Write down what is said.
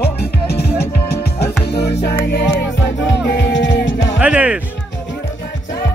Haideți!